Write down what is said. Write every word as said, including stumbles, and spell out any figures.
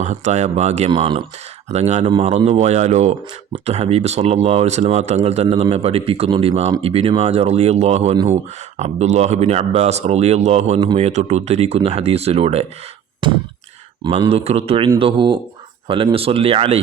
മഹത്തായ ഭാഗ്യമാണ്. അതെങ്ങാനും മറന്നുപോയാലോ, മുത്തു ഹബീബ് സല്ലല്ലാഹു അലൈഹി വസല്ലമ തങ്ങൾ തന്നെ നമ്മെ പഠിപ്പിക്കുന്നുണ്ട്. ഇമാം ഇബ്നു മാജ റളിയല്ലാഹു അൻഹു അബ്ദുല്ലാഹിബ്നു അബ്ബാസ് റളിയല്ലാഹു അൻഹുമയെ തൊട്ട് ഉദ്ധരിക്കുന്ന ഹദീസിലൂടെ, മൻ ദുക്രിതു ഇൻദഹു ഫലം യുസല്ലി അലൈഹി.